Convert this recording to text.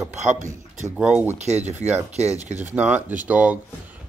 A puppy to grow with kids if you have kids, because if not, this dog